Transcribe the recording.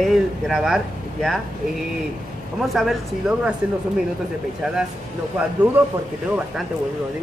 Grabar ya y vamos a ver si logro hacer los 2 minutos de pechadas, lo cual dudo porque tengo bastante volumen.